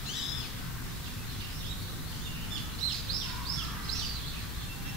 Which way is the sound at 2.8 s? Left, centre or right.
Right.